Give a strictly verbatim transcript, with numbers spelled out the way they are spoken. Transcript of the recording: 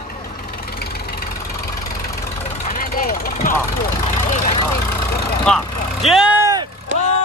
Ah. Jim!